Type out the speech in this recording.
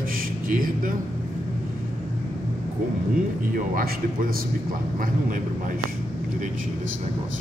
Esquerda comum e eu acho depois a subclave, mas não lembro mais direitinho desse negócio.